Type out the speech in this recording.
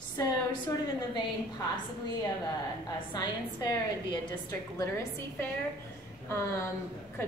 So sort of in the vein possibly of a science fair, it'd be a district literacy fair. Could